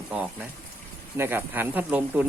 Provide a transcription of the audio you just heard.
ออกนะ นะครับ หันพัดลมตั๋ว